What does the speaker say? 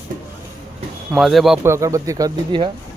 મહાદેવ બાપુ અગરબત્તી કરી દીધી છે.